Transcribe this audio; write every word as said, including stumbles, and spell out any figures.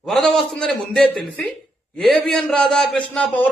వరద వస్తుందని ముందే తెలిసి ఏబిఎన్ రాధాకృష్ణ పవర్.